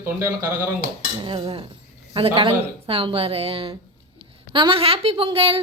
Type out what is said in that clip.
தொண்டையெல்லாம் கரகரங்கும். அதான் அந்த கலந்து சாம்பார். ஆமாம், ஹாப்பி பொங்கல்.